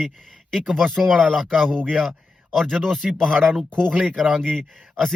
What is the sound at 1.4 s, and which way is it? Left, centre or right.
Speech, centre.